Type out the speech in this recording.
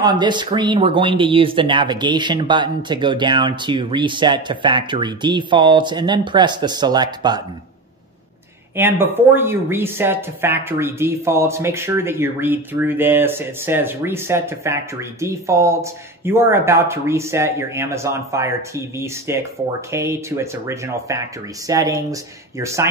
On this screen, we're going to use the navigation button to go down to reset to factory defaults and then press the select button. And before you reset to factory defaults, make sure that you read through this. It says reset to factory defaults. You are about to reset your Amazon Fire TV Stick 4K to its original factory settings. Your